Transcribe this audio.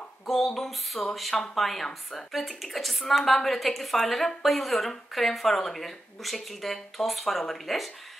Goldumsu, şampanyamsı. Pratiklik açısından ben böyle tekli farlara bayılıyorum. Krem far olabilir. Bu şekilde toz far olabilir.